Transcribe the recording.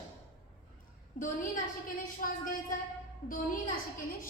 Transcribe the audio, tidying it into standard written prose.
दोन्ही नाशिकेने श्वास घ्यायचा आहे, दोन्ही नाशिकेने.